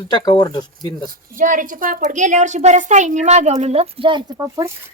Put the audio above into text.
टाका ऑर्डर बिंदास. ज्वारीचे पापड गेल्या वर्षी बऱ्याच ताईंनी मागवलेलं ज्वारीचे पापड.